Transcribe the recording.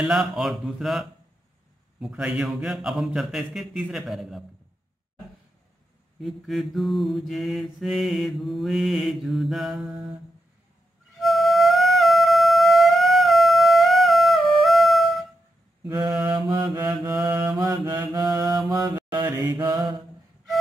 पहला और दूसरा मुखड़ा ये हो गया। अब हम चलते हैं इसके तीसरे पैराग्राफ की तरफ। एक दूजे से हुए जुदा, ग म ग ग म ग ग म ग रे ग।